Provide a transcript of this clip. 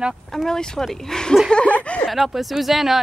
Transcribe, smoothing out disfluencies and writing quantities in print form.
I'm really sweaty. Met up with Susanna.